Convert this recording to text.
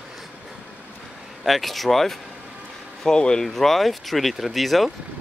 xDrive, 4-wheel drive, 3-liter diesel.